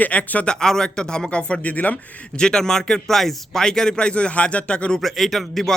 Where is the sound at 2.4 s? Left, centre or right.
Centre.